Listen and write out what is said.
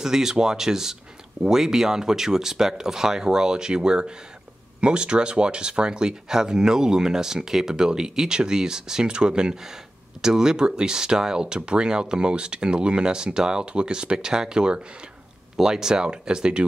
These watches way beyond what you expect of high horology, where most dress watches, frankly, have no luminescent capability. Each of these seems to have been deliberately styled to bring out the most in the luminescent dial to look as spectacular lights out as they do.